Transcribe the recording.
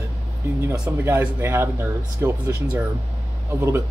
You know, some of the guys that they have in their skill positions are a little bit